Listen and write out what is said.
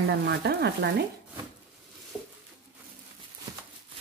అనమాట. అట్లానే.